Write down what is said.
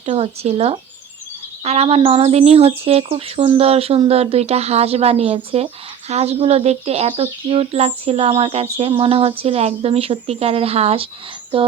হচ্ছিল। আর আমার ননদিনী হচ্ছে খুব সুন্দর সুন্দর দুইটা হাঁস বানিয়েছে। হাঁসগুলো দেখতে এত কিউট লাগছিল আমার কাছে, মনে হচ্ছিল একদমই সত্যিকারের হাঁস। তো।